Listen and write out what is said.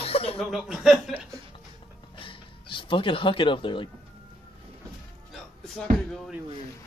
No, no, no. Just fucking huck it up there, like. No, it's not going to go anywhere.